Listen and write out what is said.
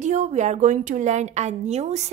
Video we are going to learn a new